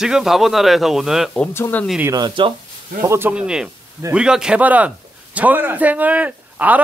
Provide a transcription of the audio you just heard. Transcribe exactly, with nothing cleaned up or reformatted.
지금 바보나라에서 오늘 엄청난 일이 일어났죠? 바보총리님, 네. 우리가 개발한 전생을 알아.